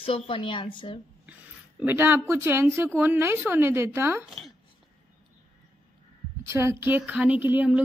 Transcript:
So funny answer. बेटा, आपको चैन से कौन नहीं सोने देता? अच्छा, केक खाने के लिए हम लोग।